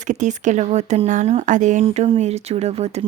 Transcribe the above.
తీసుకెళ్ళబోతున్నాను. అదేంటో మీరు చూడబోతున్నారు.